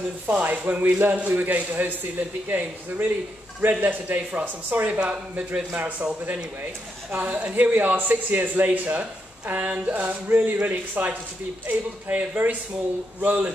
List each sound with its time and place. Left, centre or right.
0.3 s speech: right
5.0 s a man's voice: right